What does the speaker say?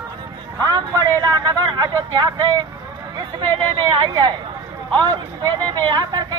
धाम बड़ेला नगर अयोध्या से इस मेले में आई है और इस मेले में आकर के।